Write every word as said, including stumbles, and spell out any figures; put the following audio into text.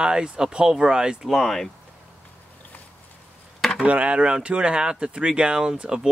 A pulverized lime. We're gonna add around two and a half to three gallons of water.